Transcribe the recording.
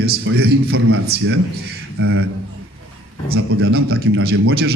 Swoje informacje. Zapowiadam w takim razie młodzież.